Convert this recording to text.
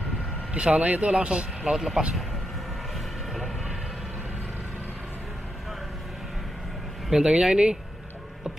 Di sana itu langsung laut lepas ya. Bentengnya ini.